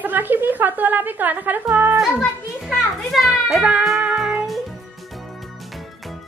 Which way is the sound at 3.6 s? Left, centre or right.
Right.